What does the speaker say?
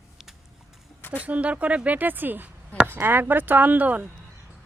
তো সুন্দর করে বেটেছি, একবারে চন্দন।